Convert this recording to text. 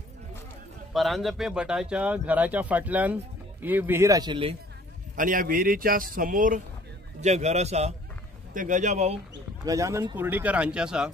परांजपे भटाच्या घराच्या फाटल्यान ही विहीर आशिल्ली आनी ह्या विहिरीच्या समोर जें घर आसा तें गजाभाऊ गजानन कुर्डीकर हांचें आसा.